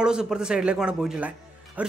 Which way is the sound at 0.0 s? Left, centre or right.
Centre.